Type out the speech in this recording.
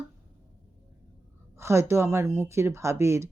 হয়তো আমার মুখের ভাবের।